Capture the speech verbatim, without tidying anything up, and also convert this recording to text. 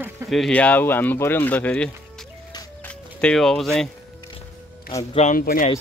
फेरि या ऊ हान्नु पऱ्यो नि त फेरि। त्यही हो, अब चाहिँ ग्राउन्ड पनि।